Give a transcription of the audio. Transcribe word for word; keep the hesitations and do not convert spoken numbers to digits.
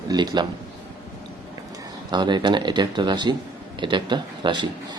লিখলাম। তাহলে এখানে এটা একটা রাশি, এটা একটা রাশি।